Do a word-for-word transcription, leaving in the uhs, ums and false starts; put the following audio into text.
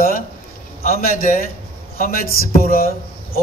Amed'e, Amedspor'a.